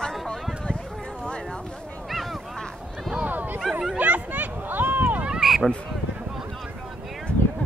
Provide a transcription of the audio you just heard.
Run.